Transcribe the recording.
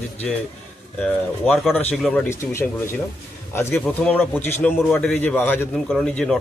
যে work order সেগুলো আমরা ডিস্ট্রিবিউশন করেছিলাম। আজকে প্রথম আমরা 25 নম্বর ওয়ার্ডের এই যে বাঘাযতীন কলোনি যে